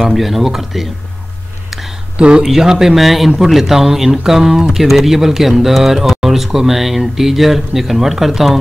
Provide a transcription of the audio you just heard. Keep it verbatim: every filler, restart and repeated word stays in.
जो है ना वो करते हैं। तो यहाँ पे मैं इनपुट लेता हूँ इनकम के वेरिएबल के अंदर और इसको मैं इंटीजर में कन्वर्ट करता हूँ।